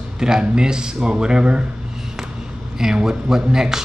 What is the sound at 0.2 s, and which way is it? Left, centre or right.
Speech, centre.